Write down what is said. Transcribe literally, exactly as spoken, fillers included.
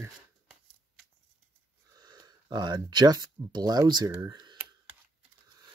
Uh, Jeff Blauser.